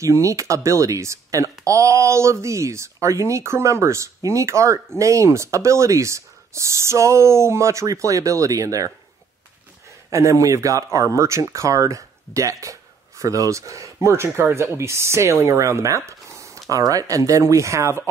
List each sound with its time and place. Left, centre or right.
0.0 s speech: right
10.0 s speech: right